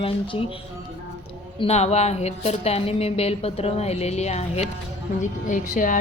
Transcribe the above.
देवांची नावं आहेत. तर त्याने मी बेलपत्र वाहिलेली आहेत, म्हणजे 108.